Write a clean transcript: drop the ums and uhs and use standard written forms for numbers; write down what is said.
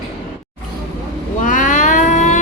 ว้า